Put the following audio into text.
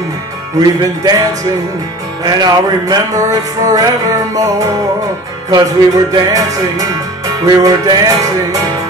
We've been dancing, and I'll remember it forevermore. 'Cause we were dancing, we were dancing.